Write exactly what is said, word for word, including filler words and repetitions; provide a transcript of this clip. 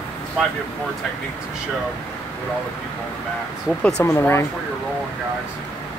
This might be a poor technique to show with all the people on the mats. We'll put some in the ring. Watch where you're rolling, guys.